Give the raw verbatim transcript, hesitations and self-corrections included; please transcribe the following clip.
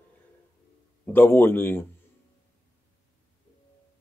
Довольный.